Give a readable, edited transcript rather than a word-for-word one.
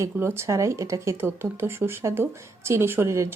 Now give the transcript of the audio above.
এগুলো ছাড়াই এটা খেতে অত্যন্ত সুস্বাদু। চিনি শরীরের।